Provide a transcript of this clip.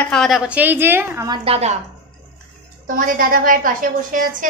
খাওয়া দাওয়া করছে। এই যে আমার দাদা, তোমাদের দাদা ভাইয়ের পাশে বসে আছে।